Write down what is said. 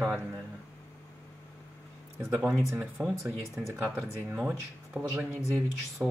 Из дополнительных функций есть индикатор день-ночь в положении 9 часов.